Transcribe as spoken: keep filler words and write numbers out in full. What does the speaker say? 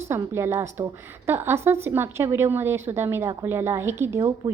संपलेला असतो. तर असंच मागच्या व्हिडिओमध्ये सुद्धा मी दाखवलेलं आहे की देवपूजा.